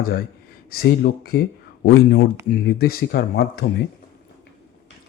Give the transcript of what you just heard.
যায়, সেই লক্ষ্যে ওই নির্দেশিকার মাধ্যমে।